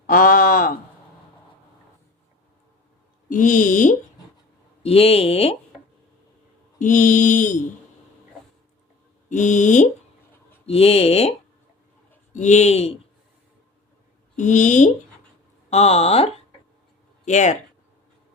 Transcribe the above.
Ah, E, A, E, E, A, A, E, R, uh.